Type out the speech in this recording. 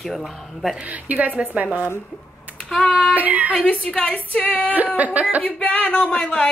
You along, but you guys missed my mom. Hi, I miss you guys too. Where have you been all my life?